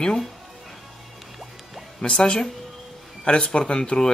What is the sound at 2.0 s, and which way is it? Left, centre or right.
Speech, left.